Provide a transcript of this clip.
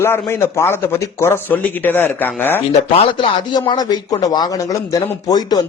எல்லாருமே இந்த பாலத்தை பத்தி குறை சொல்லிக்கிட்டே தான் இருக்காங்க. இந்த பாலத்துல அதிகமான வெயிட் கொண்ட வாகனங்களும் தினமும் போயிட்டு வந்து